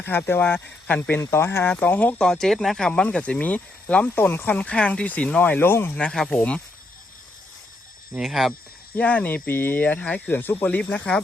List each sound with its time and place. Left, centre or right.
0.1 s speech: left
2.1 s speech: centre
2.9 s speech: centre
4.1 s speech: left
4.5 s speech: centre
6.0 s speech: centre
6.3 s speech: left
8.1 s speech: centre
9.0 s speech: left